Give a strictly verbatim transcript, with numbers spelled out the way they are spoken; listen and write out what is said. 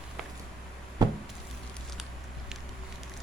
(no speech)